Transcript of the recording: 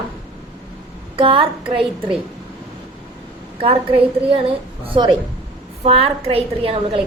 Car Cry 3, Car Cry 3 ആണ്, sorry, far cry 3 ആണ് നമ്മൾ.